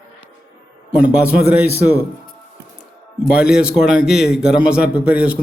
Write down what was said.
మన basmati rice boil చేసుకోవడానికి garam masala prepare చేసుకుందాం.